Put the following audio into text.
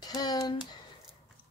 10.